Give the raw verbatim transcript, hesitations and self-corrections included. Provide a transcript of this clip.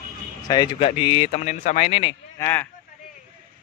Saya juga ditemenin sama ini nih. Nah.